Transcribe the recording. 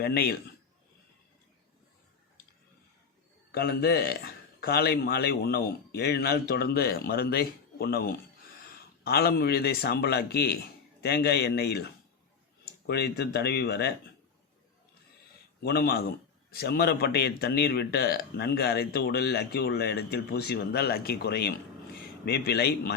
வெண்ணெயில் கலந்து காலை மாலை உண்ணவும். 7 நாள் தொடர்ந்து மருந்தை உண்ணவும். ஆலம் விழுதை சாம்பலாக்கி தேங்காய் எண்ணெயில் குழைத்து தடவி வர குணமாகும். செம்மரப்பட்டையை தண்ணீர் விட்டு நன்கு அரைத்து உடலில் அக்கி உள்ள இடத்தில் பூசி வந்தால் அக்கி குறையும். வேப்பிலை.